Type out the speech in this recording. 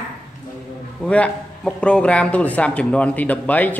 វគ្គបុកប្រូក្រាមទូរស័ព្ទចំនួនទី13។